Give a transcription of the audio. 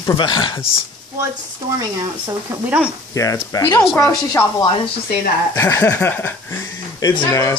Improvise. Well, it's storming out, so we don't. Yeah, it's bad. We don't grocery shop a lot. Let's just say that. It's nasty.